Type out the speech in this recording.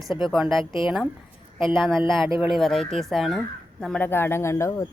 വാട്സപ്പിൽ കോൺടാക്റ്റ് ചെയ്യണം. എല്ലാം നല്ല അടിപൊളി വെറൈറ്റീസാണ്. നമ്മുടെ ഗാർഡൻ കണ്ടോ?